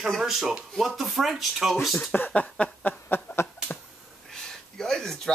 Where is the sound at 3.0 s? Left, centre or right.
Left.